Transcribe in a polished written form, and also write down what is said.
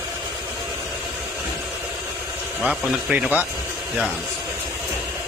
Diba? Pag nagpreno ka, yan.